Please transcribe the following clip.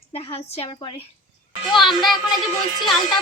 দেখা হচ্ছে আবার পরে। তো আমরা এখন এই যে বসছি আলতা।